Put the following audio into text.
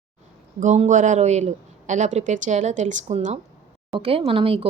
గోంగూర రొయ్యలు ఎలా ప్రిపేర్ చేయాలో తెలుసుకుందాం. ఓకే, మనం ఈ